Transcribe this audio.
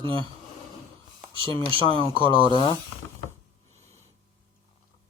Się mieszają kolory.